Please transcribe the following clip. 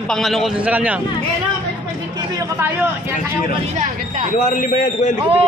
Pang ano ko sa kanya. Eh, no, may TV yung kabayo. Sinasakyan ko kanina. Ganda. Kinuha rin lima yan, kuya, hindi ko.